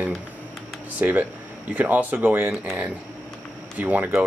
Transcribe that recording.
And save it. You can also go in and if you want to go